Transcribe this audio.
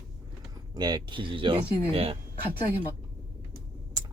네, 퀴즈죠. 내지는 예. 갑자기 막.